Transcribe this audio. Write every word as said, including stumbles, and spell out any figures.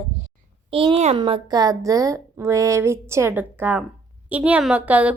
ഇനി നമുക്കത് വേവിച്ചെടുക്കാം. ഇനി നമുക്കത്.